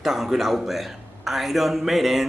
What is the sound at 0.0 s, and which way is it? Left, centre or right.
A man's voice, centre.